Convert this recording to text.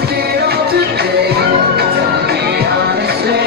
It all today. Tell me honestly.